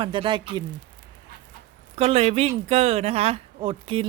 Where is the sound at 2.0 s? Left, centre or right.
Right.